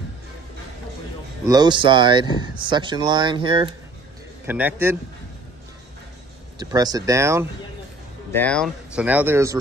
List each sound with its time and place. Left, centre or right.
1.4 s speech: centre
4.5 s speech: centre
6.6 s speech: centre
8.3 s speech: centre